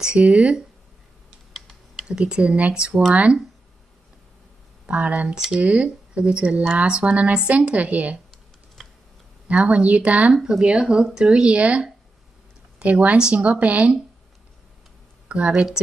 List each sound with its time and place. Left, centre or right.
0.0 s speech: right
2.0 s speech: centre
4.8 s speech: right
5.3 s speech: centre
9.5 s speech: right
10.3 s speech: centre; by 13.9 s right
15.2 s speech: right